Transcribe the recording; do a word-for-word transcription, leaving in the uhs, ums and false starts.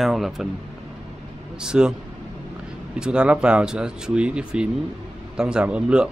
Là phần xương. Khi chúng ta lắp vào, chúng ta chú ý cái phím tăng giảm âm lượng.